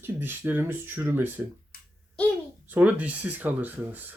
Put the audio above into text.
Ki dişlerimiz çürümesin. Evet. Sonra dişsiz kalırsınız.